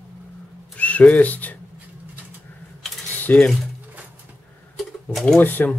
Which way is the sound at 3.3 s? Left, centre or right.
Left.